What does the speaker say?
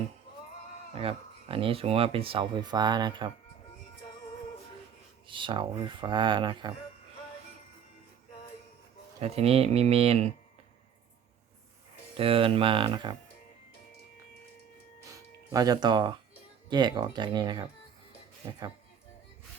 นะครับ อันนี้สมมติว่าเป็นเสาไฟฟ้านะครับ เสาไฟฟ้านะครับ แต่ทีนี้มีเมน เดินมานะครับ เราจะต่อแยกออกจากนี้นะครับ